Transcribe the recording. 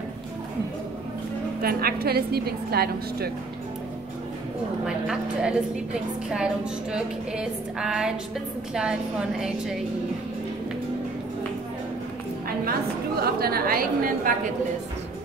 Dein aktuelles Lieblingskleidungsstück? Oh, mein aktuelles Lieblingskleidungsstück ist ein Spitzenkleid von AJE. Ein Must-Do auf deiner eigenen Bucketlist?